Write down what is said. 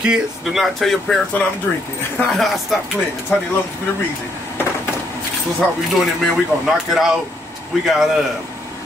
Kids, do not tell your parents what I'm drinking. Stop playing. Tony Logan's for the reason. This is how we doing it, man. We gonna knock it out. We got